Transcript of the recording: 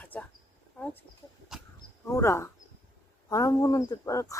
가자. 아, 진짜. 방울아, 바람 부는데 빨리 가.